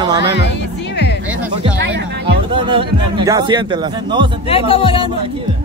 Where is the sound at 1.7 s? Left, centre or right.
Right.